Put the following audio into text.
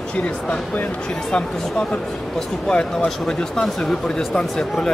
Через StarBand, через сам коммутатор поступает на вашу радиостанцию, вы по радиостанции отправляете.